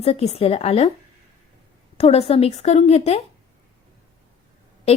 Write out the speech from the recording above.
किसलेलं आलं थोडंसं मिक्स करून घेते.